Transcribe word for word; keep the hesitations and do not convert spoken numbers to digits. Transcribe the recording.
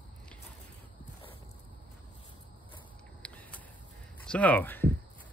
So,